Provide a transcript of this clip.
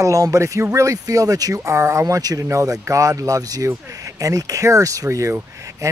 Alone, but if you really feel that you are, I want you to know that God loves you and He cares for you. And